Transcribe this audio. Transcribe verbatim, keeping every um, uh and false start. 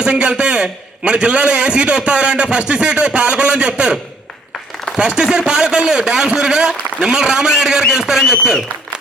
వెళ్తే మన జిల్లాలో ఏ సీటు వస్తారా అంటే ఫస్ట్ సీటు పాలకొల్లు అని చెప్తారు. First seat Palakollu, dam షూర్గా Nimmala Rama Naidu గారు గెలుస్తారని చెప్తారు.